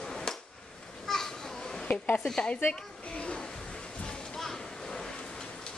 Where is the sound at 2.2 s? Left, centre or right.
Centre.